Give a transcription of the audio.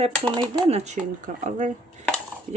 Рецепту не йде начинка, але